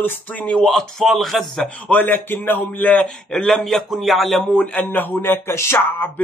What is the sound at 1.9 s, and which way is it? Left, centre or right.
Speech, left.